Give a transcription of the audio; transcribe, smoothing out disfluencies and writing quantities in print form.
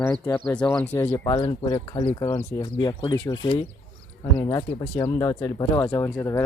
અહીંથી આપણે જવાનું છે જે પાલનપુર એક ખાલી કરવાનું છે, એક બે ખોડીશું છે એ. અને ત્યાંથી પછી અમદાવાદ સાઈડ ભરવા જવાનું છે. તો વહેલા.